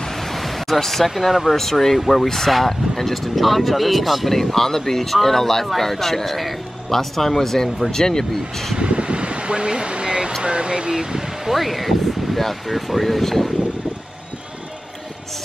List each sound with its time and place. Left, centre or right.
0.0 s speech: centre
8.7 s a sound: right
10.4 s speech: right
11.5 s speech: centre